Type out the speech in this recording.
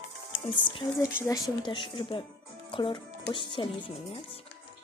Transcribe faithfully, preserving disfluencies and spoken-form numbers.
Więc sprawdzę, czy da się też, żeby kolor pościeli zmieniać.